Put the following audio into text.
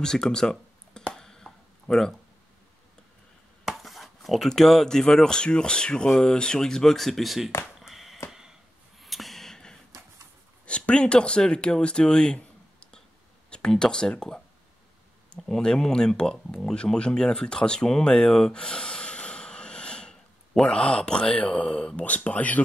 C'est comme ça. Voilà. En tout cas, des valeurs sûres sur Xbox et PC. Splinter Cell Chaos Theory. Splinter Cell, quoi. On aime ou on n'aime pas. Bon, moi j'aime bien l'infiltration, mais voilà, après, bon, c'est pareil, je le